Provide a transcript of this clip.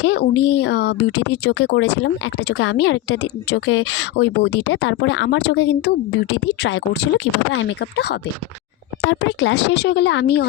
উনি বিউটিদির চোখে করেছিলাম, একটা চোখে আমি আর একটা চোখে ওই বৌদিটা। তারপরে আমার চোখে কিন্তু বিউটিদি ট্রাই করছিল কীভাবে আই মেকআপটা হবে। তারপরে ক্লাস শেষ হয়ে গেলে আমি।